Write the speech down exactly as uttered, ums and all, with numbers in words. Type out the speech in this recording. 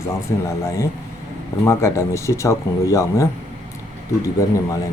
စောင်းဆင်းလာလိုက်ရင်ပထမကတ်တိုင်းပဲရှစ်ခြောက်ခွန်လို့ရောက်မယ်သူဒီဘက်နှစ်မှာလဲ။